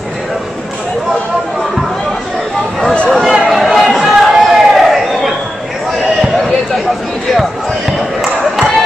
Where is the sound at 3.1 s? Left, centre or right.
Centre.